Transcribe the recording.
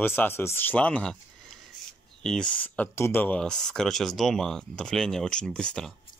Высасывает с шланга и оттуда, короче, с дома давление очень быстро.